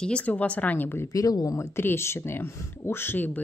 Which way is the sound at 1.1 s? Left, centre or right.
Left.